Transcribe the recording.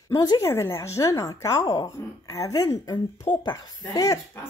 Mon Dieu, qu'elle avait l'air jeune encore. Elle avait une peau parfaite. Ben, je pense.